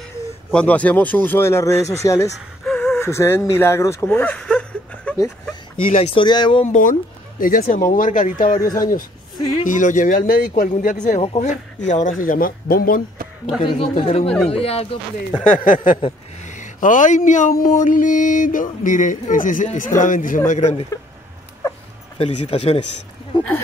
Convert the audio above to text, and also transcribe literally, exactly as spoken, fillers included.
Cuando hacemos uso de las redes sociales, suceden milagros como este. ¿Ves? Y la historia de Bombón, ella se llamó Margarita varios años. Sí. Y lo llevé al médico algún día que se dejó coger y ahora se llama Bombón, porque resultó ser un niño. Ay, mi amor lindo. Mire, esa es, esa es la bendición más grande. Felicitaciones.